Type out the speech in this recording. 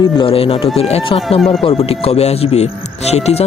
লড়াই নাটকের 108 নম্বর পর্বটি কবে আসবে সেটি।